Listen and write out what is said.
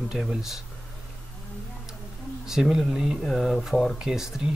Tables. Similarly, for case 3.